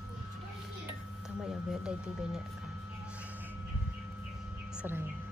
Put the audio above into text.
ធ្វើម៉េចឲ្យវាដេកពីរបីនាក់ក៏ស្រែ។